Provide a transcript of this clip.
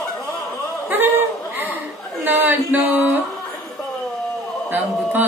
No, no. Rambut.